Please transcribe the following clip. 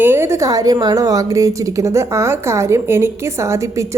ഏത് കാര്യമാണോ ആഗ്രഹിച്ചിരിക്കുന്നത് ആ കാര്യം എനിക്ക് സാധിപ്പിച്ച്.